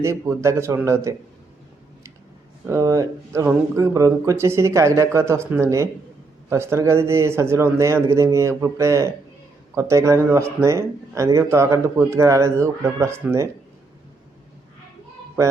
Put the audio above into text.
పూర్తిగా చూడండి. అవుతాయి. రంగు వచ్చేసి ఇది కాకిడాక వస్తుందండి. ప్రస్తుతానికి అది ఇది సజ్జలో ఉంది. అందుకే దీనికి ఇప్పుడిప్పుడే కొత్త ఈకలు అనేది వస్తున్నాయి. అందుకే తోకంటే పూర్తిగా రాలేదు, ఇప్పుడప్పుడు వస్తుంది.